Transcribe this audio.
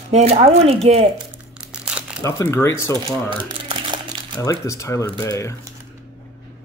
Man, I want to get... Nothing great so far. I like this Tyler Bey.